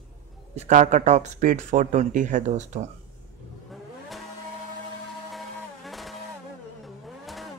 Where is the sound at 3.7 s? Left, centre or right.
Centre.